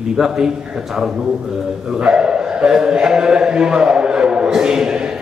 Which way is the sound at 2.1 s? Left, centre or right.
Centre.